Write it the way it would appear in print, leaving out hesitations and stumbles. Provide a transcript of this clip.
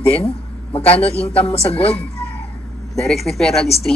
Din, magkano income mo sa gold? Direct referral is 3.